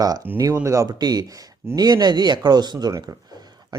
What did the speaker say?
నీ ఉంది కాబట్టి నీ అనేది ఎక్కడ వస్తుంది చూడండి ఇక్కడ.